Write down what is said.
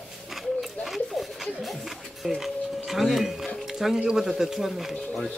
작년 이거보다 더 추웠는데.